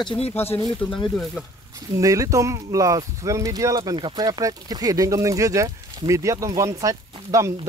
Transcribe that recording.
Chini aphansi nelitum nangkedun-iklo. Nelitum la social media lapen kaprek kaprek kethe ding atum ningjeje, media atum one side dam.